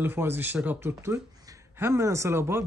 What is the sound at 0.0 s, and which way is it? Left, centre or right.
Speech, centre.